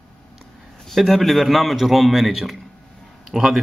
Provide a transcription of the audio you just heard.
اذهب لبرنامج ROM Manager، وهذه.